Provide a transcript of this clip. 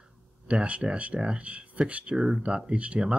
dash dash dash fixture.html.